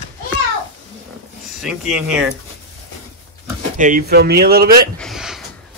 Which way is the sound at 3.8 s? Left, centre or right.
Right.